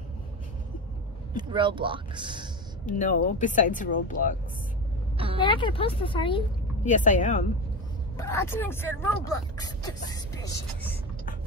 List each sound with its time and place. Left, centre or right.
1.3 s speech: centre
2.9 s speech: left
5.1 s a sound: centre
5.4 s speech: centre
8.2 s speech: centre